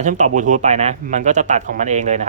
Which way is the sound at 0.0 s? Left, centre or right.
Right.